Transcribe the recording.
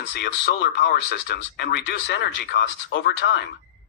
Of solar power systems and reduce energy costs over time.